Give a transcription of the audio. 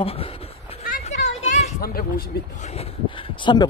350m. 300.